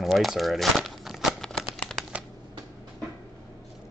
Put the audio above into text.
Whites already.